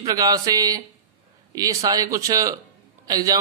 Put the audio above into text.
प्रकार से ये सारे कुछ एग्जाम।